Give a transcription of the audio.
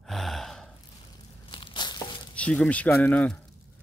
지금 시간에는.